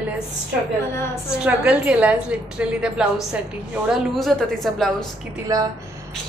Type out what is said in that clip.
Struggle. Struggle केलाय literally त्या ब्लाऊजसाठी. एवढा लूज होता तिचा ब्लाऊज की तिला.